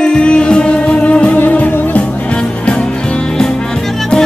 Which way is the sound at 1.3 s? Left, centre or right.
Left.